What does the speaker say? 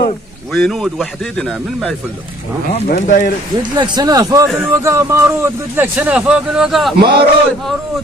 وينود وحديدنا من ما يفله. من بايرد. قلت لك سنة فوق الوقا مارود، قلت لك سنة فوق الوقا مارود. مارود.